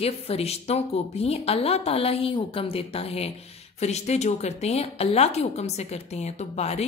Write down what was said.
कि फरिश्तों को भी अल्लाह ताला ही हुक्म देता है। फरिश्ते जो करते हैं, अल्लाह के हुक्म से करते हैं। तो बारिश।